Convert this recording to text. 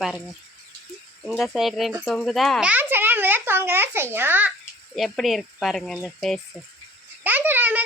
பாருங்க. இந்த சைடு ரெண்டு தொங்குதா? டான்ஸ் எல்லாம் தொங்க தான் செய்யும். எப்படி இருக்கு பாருங்க இந்த ஃபேஸ். டான்ஸ்.